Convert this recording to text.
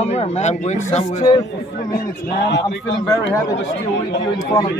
I'm going somewhere. Just stay for a few minutes, man. I'm feeling very happy to stay with you in front of